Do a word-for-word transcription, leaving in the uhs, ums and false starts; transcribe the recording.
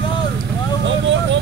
One more, one.